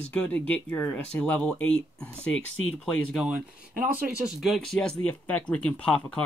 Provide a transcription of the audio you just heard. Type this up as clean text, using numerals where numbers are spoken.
It's good to get your, say, level 8, say, Exceed plays going. And also, it's just good because he has the effect where he can pop a card.